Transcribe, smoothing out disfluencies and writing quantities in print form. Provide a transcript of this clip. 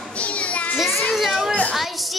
This is our IC.